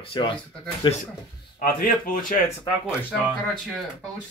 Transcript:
Все. Здесь вот такая То есть ответ получается такой, что... Там, короче, получится.